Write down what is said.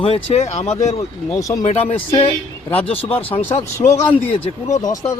হয়েছে। আমাদের মৌসম ম্যাডাম এসছে, রাজ্যসভার সাংসদ, স্লোগান দিয়েছে, কোনো ধস্তা।